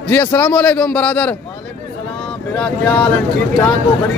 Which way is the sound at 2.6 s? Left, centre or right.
Centre.